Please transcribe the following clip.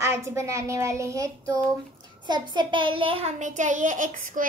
आज बनाने वाले हैं। तो सबसे पहले हमें चाहिए एक स्क्वायर।